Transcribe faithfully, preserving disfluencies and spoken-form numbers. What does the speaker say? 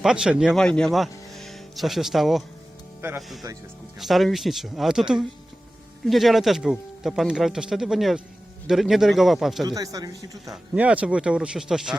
Patrzę, nie ma i nie ma. Co się stało? Teraz tutaj się skupiam. W Starym Wiśniczu. A to tu w niedzielę też był. To pan grał też wtedy, bo nie, dyry- nie dyrygował pan wtedy. Tutaj w Starym Wiśniczu tak. Nie, a co były te uroczystości?